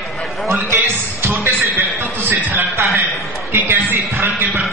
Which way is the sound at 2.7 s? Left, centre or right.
Right.